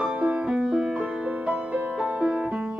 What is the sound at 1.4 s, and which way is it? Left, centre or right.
Music, right.